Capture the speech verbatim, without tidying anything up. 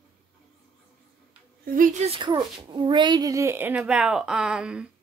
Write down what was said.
We just created it in about, um,